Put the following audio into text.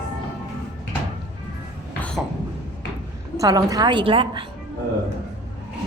ถอดรองเท้าอีกแล้ว เออ